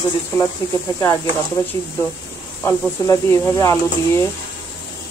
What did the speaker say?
যদি ছোলা থেকে থাকে আগের অথবা সিদ্ধ অল্প ছোলা দিয়ে এভাবে আলু দিয়ে।